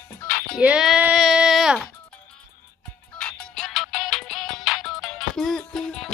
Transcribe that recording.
Yeah.